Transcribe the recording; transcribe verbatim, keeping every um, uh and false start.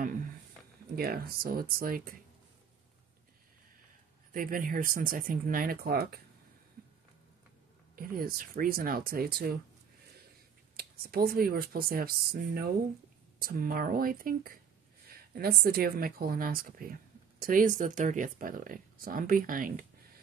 Um, yeah, so it's like they've been here since I think nine o'clock. It is freezing out today too. Supposedly we're supposed to have snow tomorrow, I think. And that's the day of my colonoscopy. Today is the thirtieth, by the way, so I'm behind.